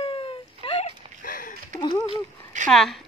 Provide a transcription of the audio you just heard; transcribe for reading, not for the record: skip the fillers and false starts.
ค่ะ